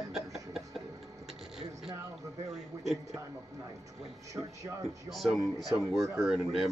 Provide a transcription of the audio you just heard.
Is now the very witching time of night when churchyards yawn. Some worker in an